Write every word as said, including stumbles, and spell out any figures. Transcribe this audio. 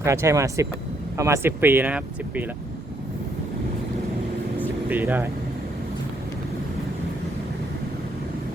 ค้าใช้มาสิบประมาณสิบปีนะครับสิบปีแล้ว สิบปีได้